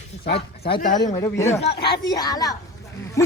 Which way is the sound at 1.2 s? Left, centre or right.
Centre.